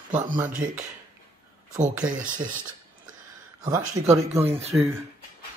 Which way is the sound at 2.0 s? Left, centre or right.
Right.